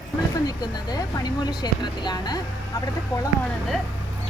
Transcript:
നമ്മളിപ്പോൾ നിൽക്കുന്നത് പണിമൂല ക്ഷേത്രത്തിലാണ്. അവിടുത്തെ കുളമാണിത്.